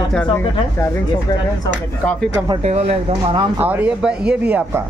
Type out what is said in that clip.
Charging socket है, charging socket है, काफ़ी कंफर्टेबल है एकदम आराम से। और ये भी है आपका।